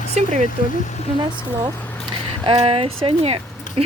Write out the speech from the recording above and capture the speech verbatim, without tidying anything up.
Всім привіт, Толі. У нас влог. Е, сьогодні.